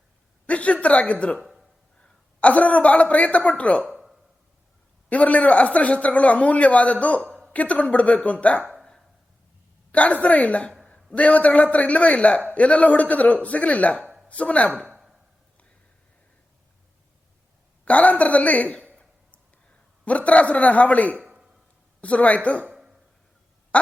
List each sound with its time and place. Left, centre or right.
0.4 s a woman's voice: left
2.4 s speech: left
3.8 s a sound: centre
5.0 s speech: left
9.9 s a man's voice: left
14.7 s speech: right
17.8 s speech: left
20.1 s speech: left
21.2 s a sound: right
22.0 s speech: left